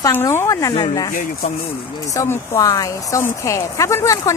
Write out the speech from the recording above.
ฝั่งโน้นนั่นน่ะ เยอะอยู่ฝั่งนู้นเยอะ ส้มควาย ส้มแขก ถ้าเพื่อนๆคน